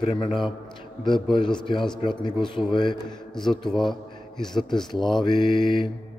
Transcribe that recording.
времена да бъдеш възпяван с приятни гласове, затова и светът те слави.